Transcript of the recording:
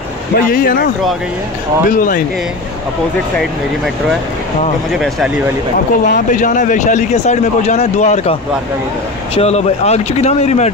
भाई यही है ना, मेट्रो आ गई है और blue line के अपोजिट साइड मेरी मेट्रो है। हाँ। तो मुझे वैशाली वाली मेट्रो। आपको वहाँ पे जाना है वैशाली के साइड, मेरे को जाना है द्वारका। द्वारका की तरफ। चलो भाई आ चुकी ना मेरी मेट्रो।